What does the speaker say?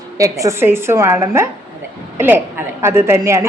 എക്സസൈസുമാണെന്ന് അല്ലേ? അത് തന്നെയാണ്.